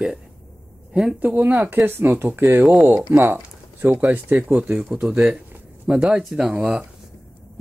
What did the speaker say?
へんてこなケースの時計を、紹介していこうということで、第1弾は、